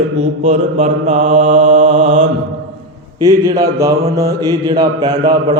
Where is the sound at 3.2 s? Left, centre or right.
Centre.